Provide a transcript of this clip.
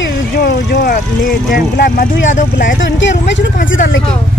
जो बुलाए मधु यादव बुलाए तो इनके रूम में फांसी डालने के।